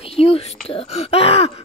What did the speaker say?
Used to. Ah!